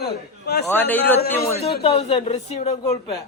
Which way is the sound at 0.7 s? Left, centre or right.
Centre.